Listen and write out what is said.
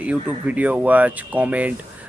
YouTube video watch, comment.